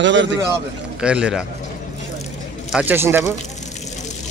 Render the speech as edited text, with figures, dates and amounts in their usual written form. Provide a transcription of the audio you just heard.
Ne kadar lira abi? 40 lira. Kaç yaşında bu?